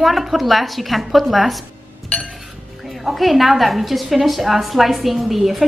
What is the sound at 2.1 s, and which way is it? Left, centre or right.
Clink, left.